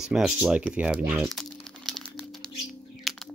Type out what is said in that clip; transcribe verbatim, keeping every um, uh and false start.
Smash like if you haven't yet.